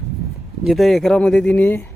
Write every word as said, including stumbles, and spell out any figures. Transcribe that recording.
जिथं एकरामध्ये तिने.